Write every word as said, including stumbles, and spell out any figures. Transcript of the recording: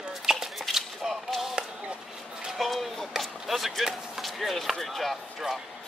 Oh, that was a good, yeah, that was a great job drop.